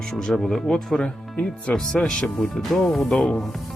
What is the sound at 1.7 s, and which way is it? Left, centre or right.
Speech, left.